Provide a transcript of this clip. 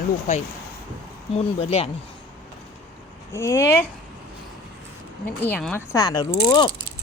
ลูกข่อย มุนเบิดแล้วนี่ เอ๊ะ มันเอียงมาสาดเหรอลูก